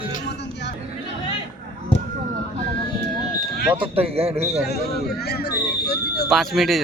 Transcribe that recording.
বতরটাকে গায়ে ঢুকে গেছে। 5 মিনিটে।